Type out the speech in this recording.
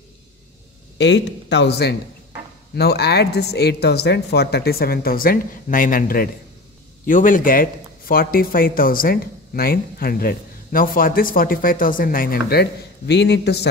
8,000. Now add this 8,000 for 37,900. You will get 45,900. Now for this 45,900, we need to